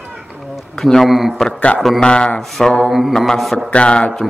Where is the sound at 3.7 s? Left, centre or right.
Left.